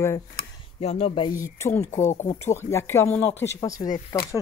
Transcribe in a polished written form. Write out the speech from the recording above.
Il y en a, bah, ils tournent quoi, au contour. Il n'y a que à mon entrée, je sais pas si vous avez fait attention.